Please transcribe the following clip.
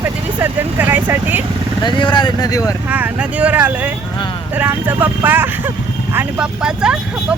गणपती विसर्जन करायसाठी नदीवर आले, नदीवर. हा, नदीवर आलोय. तर आमचा बाप्पा आणि बाप्पाचा.